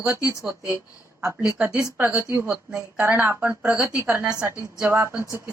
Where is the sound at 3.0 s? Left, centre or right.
Right; by 4.4 s centre.